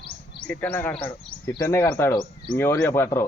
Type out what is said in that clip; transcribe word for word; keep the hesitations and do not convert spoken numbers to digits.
చిట్టన్న కడతాడు. చిట్టన్నే కడతాడు, ఇంకెవరు చెప్ప కట్టరు.